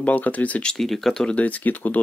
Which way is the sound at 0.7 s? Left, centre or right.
Centre.